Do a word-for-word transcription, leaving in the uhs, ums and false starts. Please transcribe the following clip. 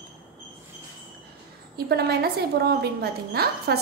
இப்போ நம்ம என்ன செய்ய போகிறோம் அப்படின்னு பார்த்தீங்கன்னா, ஃபஸ்ட்.